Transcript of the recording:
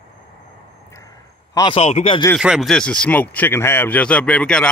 Hot sauce, we got just ready just to smoke chicken halves just up, baby. Got